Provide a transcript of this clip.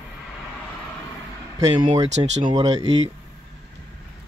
Paying more attention to what I eat.